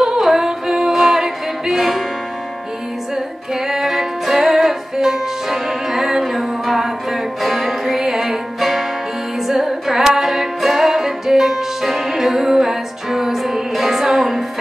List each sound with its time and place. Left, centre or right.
0.0 s a capella: centre
3.6 s music: centre